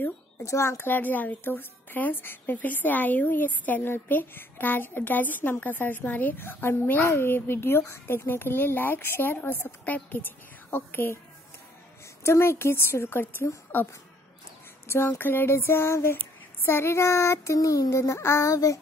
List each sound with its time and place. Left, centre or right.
0.5 s a woman's voice: left
12.2 s a woman's voice: left
14.9 s a woman's voice: left
16.6 s child singing: left